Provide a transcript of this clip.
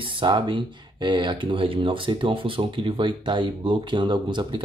Sabem, aqui no Redmi 9C tem uma função que ele vai estar aí bloqueando alguns aplicativos.